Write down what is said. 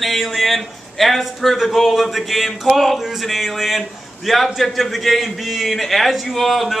Alien, as per the goal of the game called Who's an Alien. The object of the game being, as you all know,